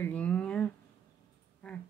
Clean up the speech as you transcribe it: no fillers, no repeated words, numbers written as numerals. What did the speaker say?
Linha.